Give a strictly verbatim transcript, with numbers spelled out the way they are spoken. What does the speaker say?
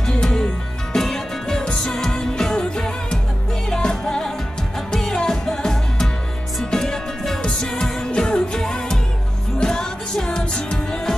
Beat up the blues and you're okay. Beat up, beat up, so beat up the blues and you're okay. For all the times you.